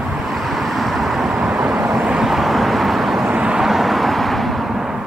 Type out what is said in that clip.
(no speech)